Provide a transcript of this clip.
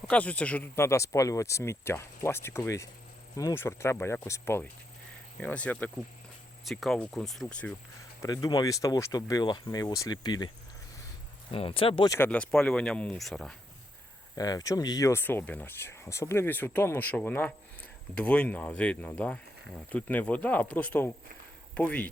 Оказується, що тут треба спалювати сміття. Пластиковий мусор треба якось палити. І ось я таку цікаву конструкцію придумав із того, що було, ми його сліпили. О, це бочка для спалювання мусора. В чому її особливість? Особливість у тому, що вона двойна, видно, да? Тут не вода, а просто повітря.